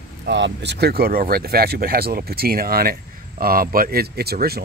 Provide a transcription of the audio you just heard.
It's clear coated over at the factory, but it has a little patina on it. But it's original.